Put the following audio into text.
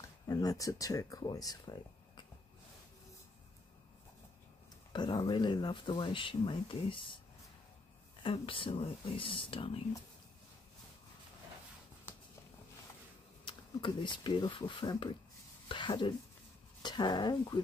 And that's a turquoise flake. But I really love the way she made this. Absolutely stunning. Look at this beautiful fabric padded tag with